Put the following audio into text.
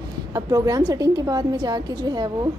अब programme setting के बाद में जाके जो है वो।